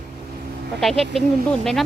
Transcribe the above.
ก็เฮ็ดเป็นรุ่นๆไปเนาะ